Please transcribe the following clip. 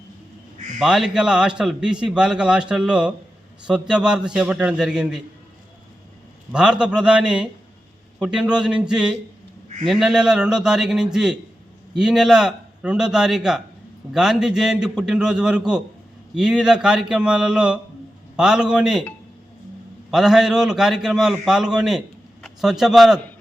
బాలికల hostel, BC బాలికల హాస్టల్లో స్వచ్ఛ భారత్ చేపట్టడం జరిగింది. భారత ప్రధాని పుట్టినరోజు నుంచి నిన్న నెల 2వ తారీఖు నుంచి ఈ నెల 2వ తారీఖు గాంధీ జయంతి పుట్టినరోజు వరకు ఈ వివిధ కార్యక్రమాలలో పాల్గొని 15 రోజులు కార్యక్రమాలు పాల్గొని స్వచ్ఛ భారత్.